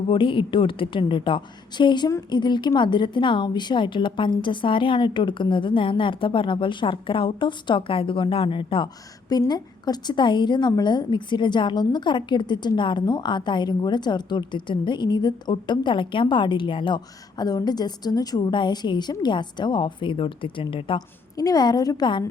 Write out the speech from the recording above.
പൊടി ഇട്ട് കൊടുത്തിട്ടുണ്ട് കേട്ടോ. ശേഷം ഇതിലേക്ക് മധുരത്തിന് ആവശ്യമായിട്ടുള്ള പഞ്ചസാരയാണ് ഇട്ട് കൊടുക്കുന്നത്. ഞാൻ നേരത്തെ പറഞ്ഞ പോലെ ശർക്കര out of stock ആയതുകൊണ്ടാണ് കേട്ടോ. പിന്നെ കുറച്ച് തൈര് നമ്മൾ മിക്സിയുടെ ജാറിലൊന്ന് കറക്കിയെടുത്തിട്ടുണ്ടായിരുന്നു. ആ തൈരും കൂടെ ചേർത്ത് കൊടുത്തിട്ടുണ്ട്. ഇനി ഇത് ഒട്ടും തിളയ്ക്കാൻ പാടില്ലല്ലോ, അതുകൊണ്ട് ജസ്റ്റ് ഒന്ന് ചൂടായ ശേഷം gas stove off ചെയ്ത് കൊടുത്തിട്ടുണ്ട് കേട്ടോ. ഇനി വേറൊരു പാൻ